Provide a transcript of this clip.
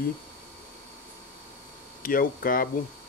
Que é o cabo.